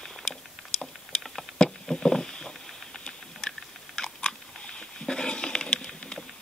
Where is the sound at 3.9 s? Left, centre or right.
Centre.